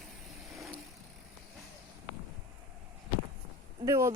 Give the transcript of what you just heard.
Było.